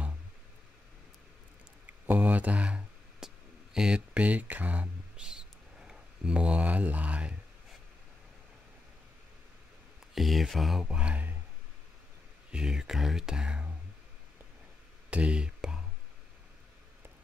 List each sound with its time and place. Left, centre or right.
1.9 s a sound: right
3.7 s speech: centre
5.2 s speech: centre
10.1 s speech: centre
12.4 s speech: centre
15.0 s a sound: centre